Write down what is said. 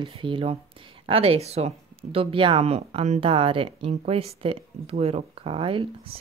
Il filo. Adesso dobbiamo andare in queste due rocaille.